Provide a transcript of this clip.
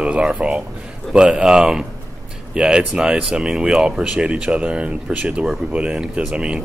It was our fault. But, yeah, it's nice. I mean, we all appreciate each other and appreciate the work we put in because, I mean,